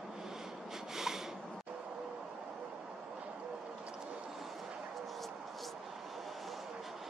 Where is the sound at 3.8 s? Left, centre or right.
Right.